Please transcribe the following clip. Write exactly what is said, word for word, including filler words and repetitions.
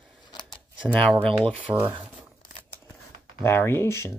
So now we're gonna look for variations.